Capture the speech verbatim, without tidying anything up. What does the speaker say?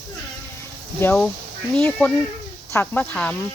เดี๋ยวมีคนทักมาถาม